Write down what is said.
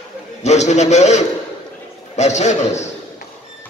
Jersey number 8, Barcenas.